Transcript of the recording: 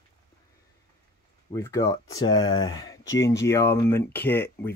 We've got G&G armament kit. We've